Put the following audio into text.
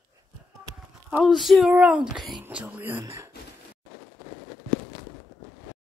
I will see you around, King Julien.